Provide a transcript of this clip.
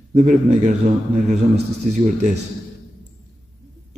Δεν πρέπει να εργαζόμαστε στις γιορτές.